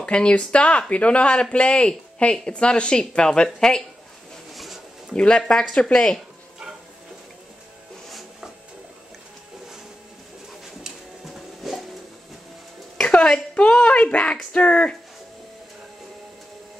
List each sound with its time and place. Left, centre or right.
0.0 s speech: left
5.1 s speech: centre
8.1 s printer: centre
11.6 s a sound: centre
13.0 s a sound: centre
13.6 s speech: left